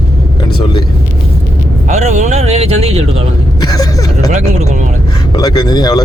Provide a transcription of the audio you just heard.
என்று சொல்லி. அவரை வேணா நேரில் சந்திக்க சொல்லிருக்காங்க, வந்து விளக்கம் கொடுக்கணும் அவளுக்கு. விளக்கம் சரி.